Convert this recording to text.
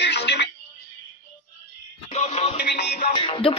Dopo.